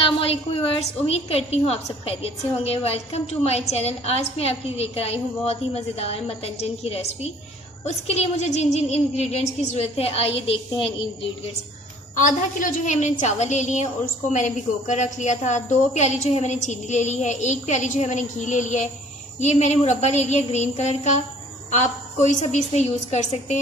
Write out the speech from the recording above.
अस्सलामुअलैकुम व्यूअर्स, उम्मीद करती हूँ आप सब खैरियत से होंगे। Welcome to my channel. आज मैं आपके लिए लेकर आई हूँ बहुत ही मज़ेदार मतंजन की रेसिपी। उसके लिए मुझे जिन जिन इंग्रेडिएंट्स की ज़रूरत है, आइए देखते हैं इंग्रेडिएंट्स। आधा किलो जो है मैंने चावल ले लिए हैं और उसको मैंने भिगो कर रख लिया था। 2 प्याली जो है मैंने चीनी ले ली है, 1 प्याली जो है मैंने घी ले लिया है। ये मैंने मुरब्बा ले लिया ग्रीन कलर का, आप कोई सा भी इसमें यूज़ कर सकते हैं।